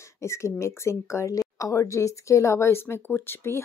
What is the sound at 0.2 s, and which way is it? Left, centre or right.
Speech, left.